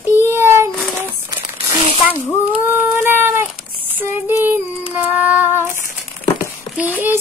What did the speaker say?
Biyernes, kitang huna may sardinas. Di.